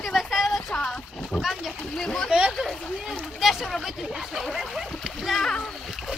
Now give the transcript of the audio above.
Весело час. Поки ми можемо дещо робити. Да.